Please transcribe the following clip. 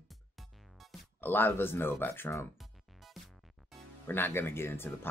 A lot of us know about Trump. We're not going to get into the